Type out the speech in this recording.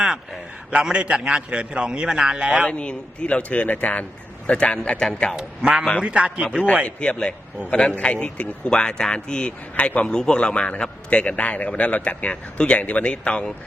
าก เราไม่ได้จัดงานเฉลิมฉลองนี้มานานแล้ว แล้วนี่ที่เราเชิญอาจารย์เก่า มามุทิตาจิตด้วย มามุทิตาจิตเพียบเลย โอ้โห เพราะฉะนั้นใครที่ถึงครูบาอาจารย์ที่ให้ความรู้พวกเรามานะครับ เจอกันได้นะครับวันนั้นเราจัดงานทุกอย่างที่วันนี้ตอง